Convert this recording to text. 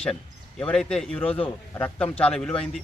ఎవరైతే ఈరోజు రక్తం చాలా విలువైంది.